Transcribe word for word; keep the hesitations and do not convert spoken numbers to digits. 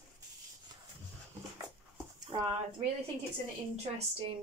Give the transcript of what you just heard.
I really think it's an interesting